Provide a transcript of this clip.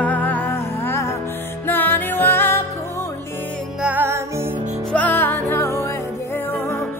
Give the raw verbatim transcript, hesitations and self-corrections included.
Nani wa kulinganishwa nawe Jehova?